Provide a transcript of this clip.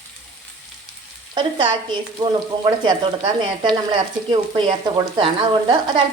ഒരു 1/4 ടീസ്പൂൺ ഉപ്പും കൂടെ ചേർത്ത് കൊടുക്കാം. നേരത്തെ നമ്മൾ ഇറച്ചിക്ക് ഉപ്പ് ചേർത്ത് കൊടുത്തതാണ്, അതുകൊണ്ട്.